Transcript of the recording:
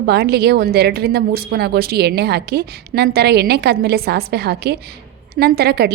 ಬಾಣಲಿಗೆ 1-2ರಿಂದ 3 spoon ಆಗುವಷ್ಟು ಎಣ್ಣೆ ಹಾಕಿ, ನಂತರ ಎಣ್ಣೆ ಕಾದ್ಮೇಲೆ ಸಾಸಿವೆ ಹಾಕಿ, ನಂತರ ಕಡಲೆ.